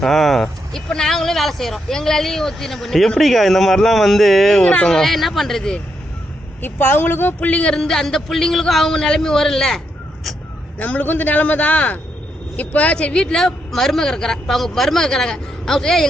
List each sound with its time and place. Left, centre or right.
0.0 s speech: centre
4.6 s speech: centre
6.6 s a man's voice: left; by 9.8 s centre
10.8 s a man's voice: left